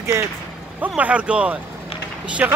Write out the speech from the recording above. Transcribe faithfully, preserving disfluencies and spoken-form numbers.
هم حرقوها. الشغل.